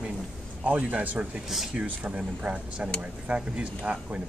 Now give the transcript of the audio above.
All you guys sort of take your cues from him in practice anyway. The fact that he's not going to